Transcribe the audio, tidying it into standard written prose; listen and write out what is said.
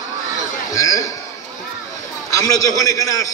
হ্যাঁ, আমরা যখন এখানে।